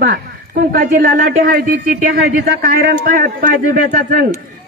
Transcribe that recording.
कुंकाची ललाटी हळदी चिटी हळदीचा काय रंग पाजुब्याचा चंग.